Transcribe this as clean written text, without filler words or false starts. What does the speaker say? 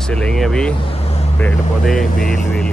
से लेंगे अभी पेड़ पौधे, बेल वेल।